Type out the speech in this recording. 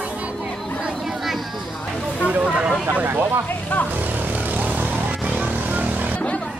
200។